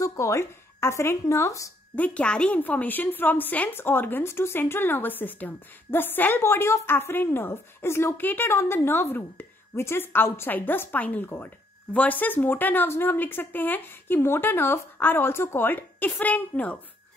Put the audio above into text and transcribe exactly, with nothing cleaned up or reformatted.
Called afferent nerves. They carry information from sense organs to central nervous system. The cell body of afferent nerve is located on the nerve root, which is outside the spinal cord. Versus motor nerves में हम लिख सकते हैं कि motor nerve are also called efferent nerve.